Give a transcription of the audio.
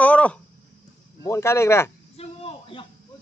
ꯍꯧꯔꯣ꯫ ꯕꯣꯟ ꯀꯥꯏ ꯂꯩꯈ꯭ꯔꯦ?